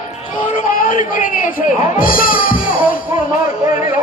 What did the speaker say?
চুরমার করে দিয়েছে। আমাদের মহল চুরমার করে নিল।